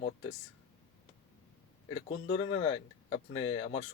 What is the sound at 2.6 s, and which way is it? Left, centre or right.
Speech, left.